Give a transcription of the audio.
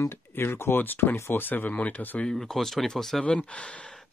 It records 24/7 monitor, so it records 24/7.